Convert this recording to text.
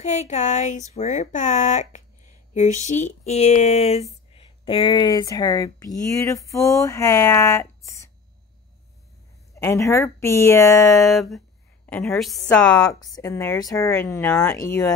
Okay, guys, we're back. Here she is. There is her beautiful hat and her bib and her socks, and there's her Anitya